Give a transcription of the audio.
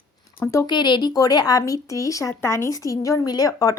তোকে রেডি করে আমি, ত্রিশ আর তানিশ তিনজন মিলে অটো।